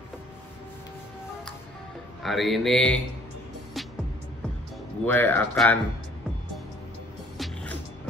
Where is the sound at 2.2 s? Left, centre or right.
Centre.